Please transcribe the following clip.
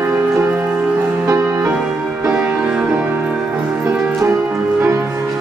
(no speech)